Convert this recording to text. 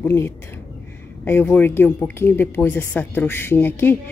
Bonita. Aí eu vou erguer um pouquinho depois essa trouxinha aqui.